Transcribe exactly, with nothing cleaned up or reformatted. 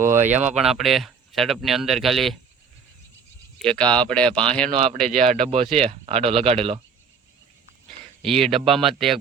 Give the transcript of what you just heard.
તો એમાં પણ આપણે સેટઅપની અંદર ખાલી એક આ આપણે પાસેનો આપણે જે આ ડબ્બો છે આડો લગાડેલો, એ ડબ્બામાં તે.